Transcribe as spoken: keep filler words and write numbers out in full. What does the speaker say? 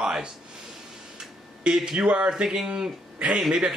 If you are thinking, hey, maybe I can